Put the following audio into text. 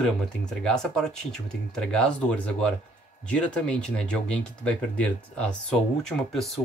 Drama, tem que entregar essa parte íntima, tem que entregar as dores agora diretamente, né, de alguém que vai perder a sua última pessoa.